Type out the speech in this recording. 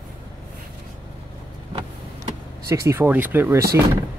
60-40 split rear seat.